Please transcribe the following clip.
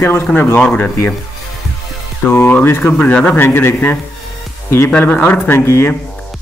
वो इसके अंदर एब्जॉर्ब हो जाती है। तो अभी इसके ऊपर ज़्यादा फेंक के देखते हैं। ये पहले मैंने अर्थ फेंकी है।